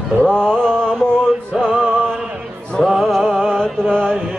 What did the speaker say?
La mulți ani să trăiești!